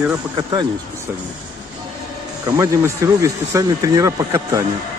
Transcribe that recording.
Тренера по катанию специальные. В команде мастеров есть специальные тренера по катанию.